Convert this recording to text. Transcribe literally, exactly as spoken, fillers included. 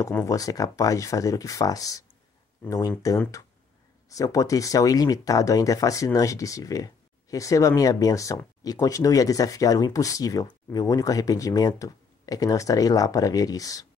Como você é capaz de fazer o que faz. No entanto, seu potencial ilimitado ainda é fascinante de se ver. Receba minha bênção e continue a desafiar o impossível. Meu único arrependimento é que não estarei lá para ver isso.